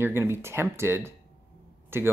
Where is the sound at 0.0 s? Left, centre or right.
Right.